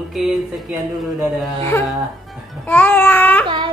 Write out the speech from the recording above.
Mungkin sekian dulu, dadah. Dadah.